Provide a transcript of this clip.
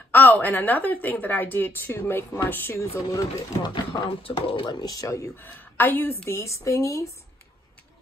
Oh, and another thing that I did to make my shoes a little bit more comfortable, let me show you. I use these thingies.